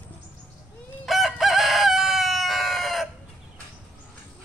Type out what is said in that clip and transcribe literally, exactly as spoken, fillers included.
(no speech)